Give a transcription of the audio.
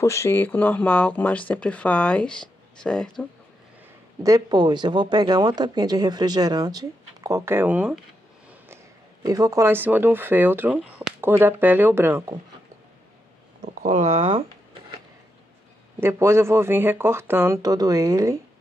Fuxico normal, como a gente sempre faz, certo? Depois, eu vou pegar uma tampinha de refrigerante, qualquer uma, e vou colar em cima de um feltro, cor da pele ou branco. Vou colar. Depois, eu vou vir recortando todo ele.